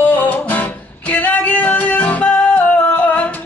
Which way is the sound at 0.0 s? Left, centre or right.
Centre.